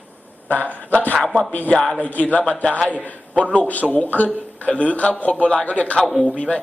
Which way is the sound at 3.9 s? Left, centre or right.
Left.